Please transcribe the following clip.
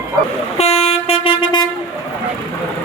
(no speech)